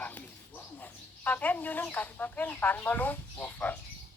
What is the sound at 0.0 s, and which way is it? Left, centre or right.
Speech, left.